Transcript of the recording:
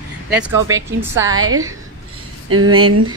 Let's go back inside and then